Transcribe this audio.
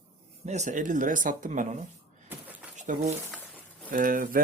Neyse, 50 liraya sattım ben onu. İşte bu.